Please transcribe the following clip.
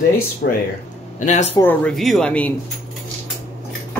Sprayer. And as for a review, I mean,